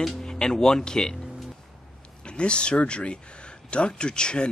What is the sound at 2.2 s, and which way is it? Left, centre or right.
Speech, left.